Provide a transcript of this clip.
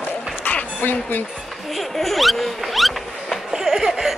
뿌잉뿌잉.